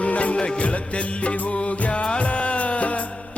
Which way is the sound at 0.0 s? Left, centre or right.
Left.